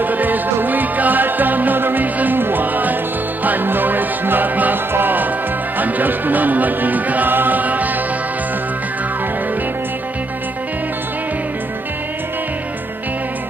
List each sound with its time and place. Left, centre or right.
0.0 s music: right